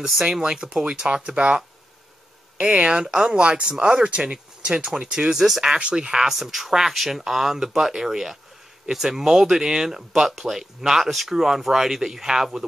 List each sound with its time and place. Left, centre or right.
0.2 s speech: centre
2.6 s speech: right
5.8 s speech: right